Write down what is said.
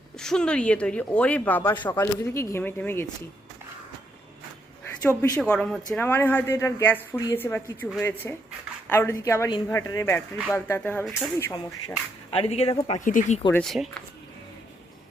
সুন্দর ইয়ে তৈরি। ওরে বাবা, সকাল উঠে থেকে ঘেমে টেমে গেছি। 24-এ গরম হচ্ছে না, মানে হয়তো এটার গ্যাস ফুরিয়েছে বা কিছু হয়েছে। আর ওদিকে আবার ইনভার্টারে ব্যাটারি পাল্টাতে হবে, সবই সমস্যা। আর এদিকে দেখো পাখিতে কি করেছে।